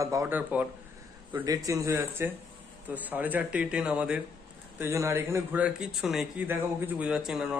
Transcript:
12টার পর, তো date change হয়ে যাচ্ছে। তো 4:30 ট্রেন আমাদের, তো এই জন্য আর এখানে ঘোরার কিচ্ছু নেই, কি দেখাবো কিছু বুঝতে পারছি না।